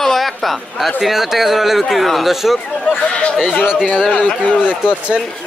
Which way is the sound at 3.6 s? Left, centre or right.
Right.